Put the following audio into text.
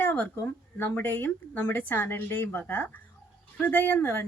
എല്ലാവർക്കും നമ്മുടെയും നമ്മുടെ ചാനലിന്റെയും വക ഹൃദയം നിറഞ്ഞ.